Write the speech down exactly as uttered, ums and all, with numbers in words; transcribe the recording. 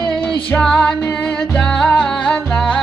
Nişanı.